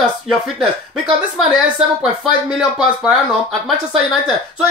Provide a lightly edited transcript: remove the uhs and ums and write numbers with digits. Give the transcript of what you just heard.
Your fitness, because this man dey earn £7.5 million per annum at Manchester United. So.